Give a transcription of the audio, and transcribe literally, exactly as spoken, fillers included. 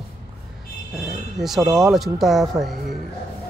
Đấy, sau đó là chúng ta phải.